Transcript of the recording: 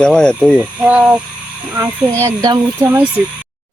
হয় তুই? হ্যাঁ, আছে, একদম উঠে মাইছি।